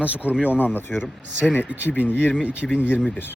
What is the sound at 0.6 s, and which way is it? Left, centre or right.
A man's voice, left.